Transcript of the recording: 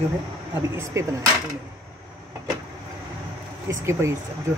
जो है अभी इस पे बनाया है मैंने, इसके ऊपर ये सब जो।